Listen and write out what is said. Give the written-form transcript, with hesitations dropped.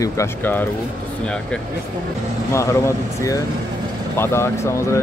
Kaškáru, to sú nejaké, má hromadu cien, padák samozrejme.